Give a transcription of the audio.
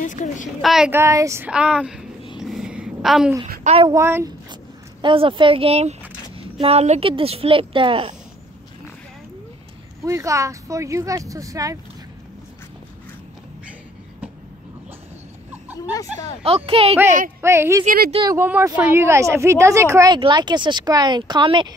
All right, guys. I won. That was a fair game. Now look at this flip that we got for you guys to subscribe. You messed up. Okay, wait, guys. Wait. He's gonna do it one more for you guys. If he does it correct, like and subscribe and comment.